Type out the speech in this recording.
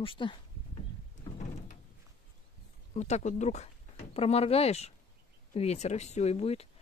Что вот так вот вдруг проморгаешь ветер, и все, и будет.